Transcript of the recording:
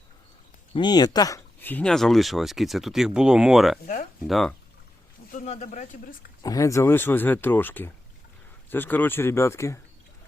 Ні, та фігня залишилась, киця, тут їх було море. Да? Да. Ну, то надо брать и брызгать. Геть залишилось геть трошки. Це ж, коротше, ребятки,